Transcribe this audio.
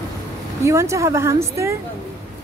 You want to have a hamster?